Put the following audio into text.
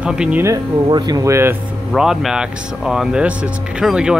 Pumping unit. We're working with RodMax on this. It's currently going